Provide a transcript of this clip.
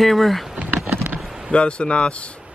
Camera got us a nice